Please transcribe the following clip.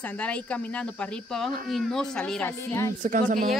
Andar ahí caminando para arriba y para abajo y no salir así. Se cansa más.